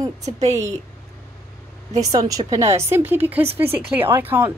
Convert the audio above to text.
To be this entrepreneur simply because physically I can't.